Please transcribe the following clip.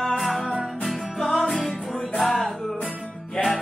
Tome cuidado.